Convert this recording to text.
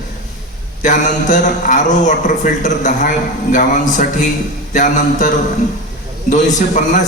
त्यानंतर RO water filter 10 गावांसाठी, त्यानंतर 250.